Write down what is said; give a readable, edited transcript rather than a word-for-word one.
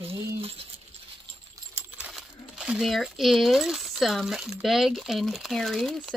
There is some Begg and Harry's.